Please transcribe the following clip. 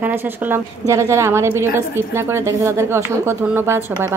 এখানে শেষ করলাম। যারা যারা আমার এই ভিডিওটা স্কিপ না করে দেখেছে তাদেরকে অসংখ্য ধন্যবাদ। সবাই।